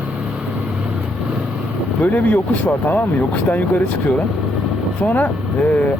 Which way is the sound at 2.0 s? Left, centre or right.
Left.